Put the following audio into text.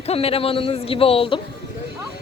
Kameramanınız gibi oldum.